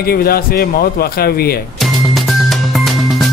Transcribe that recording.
की वजह से मौत वाक़ हुई है।